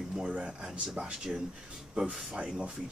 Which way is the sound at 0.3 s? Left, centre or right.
Right.